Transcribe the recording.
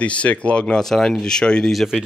These sick lug nuts, and I need to show you these if you